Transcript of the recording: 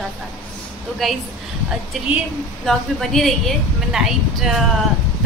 तो गाइज चलिए ब्लॉग में बने रहिए। मैं नाइट।